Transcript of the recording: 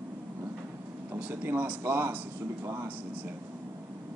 Né? Então você tem lá as classes, subclasses, etc.